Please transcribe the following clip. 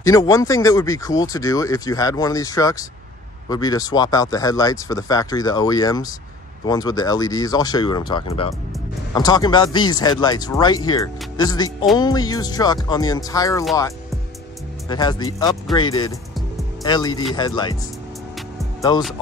You know, one thing that would be cool to do if you had one of these trucks would be to swap out the headlights for the factory, the OEMs, the ones with the LEDs. I'll show you what I'm talking about. I'm talking about these headlights right here. This is the only used truck on the entire lot that has the upgraded LED headlights. Those